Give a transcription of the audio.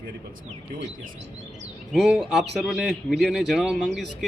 પક્ષમાંથી કેવો ઇતિહાસ? હું આપ સર્વને, મીડિયાને જણાવવા માંગીશ કે